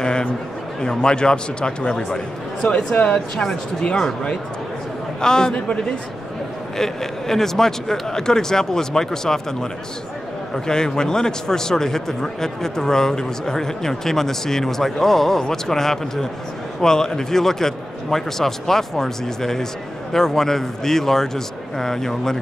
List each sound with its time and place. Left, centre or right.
0.0 s a sound: centre
0.7 s a man's voice: centre
6.8 s a man's voice: centre